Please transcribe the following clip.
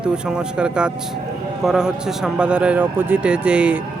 সংস্কার কাজ করা হচ্ছে। শ্যামবাজারের অপোজিটে যেই